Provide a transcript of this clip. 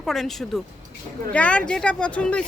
করেন শুধু, যার যেটা পছন্দ।